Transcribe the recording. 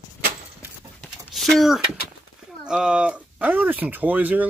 Sir, I ordered some toys earlier.